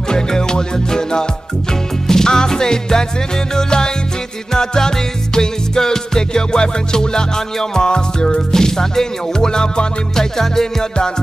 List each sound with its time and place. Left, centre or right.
0.1 s music: left